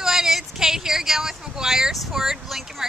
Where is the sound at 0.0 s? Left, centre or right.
Centre.